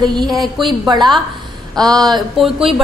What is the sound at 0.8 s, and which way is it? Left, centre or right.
Speech, centre.